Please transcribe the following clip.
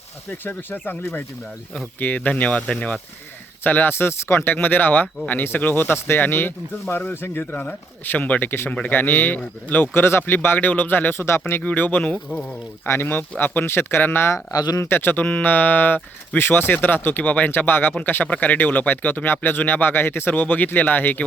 अपेक्षापेक्षा चांगली माहिती मिळाली. ओके, धन्यवाद धन्यवाद. चालेल, असंच कॉन्टॅक्टमध्ये राहा आणि सगळं होत असते आणि तुमचंच मार्गदर्शन घेत राहणार. 100%, 100%. आणि लवकरच आपली बाग डेव्हलप झाल्यावर सुद्धा आपण एक व्हिडिओ बनवू. हो हो हो आणि मग आपण शेतकऱ्यांना अजून त्याच्यातून विश्वास येत राहतो की बाबा यांच्या बागा पण कशा प्रकारे डेव्हलप आहेत किंवा तुम्ही आपल्या जुन्या बागा आहे ते सर्व बघितलेलं आहे किंवा.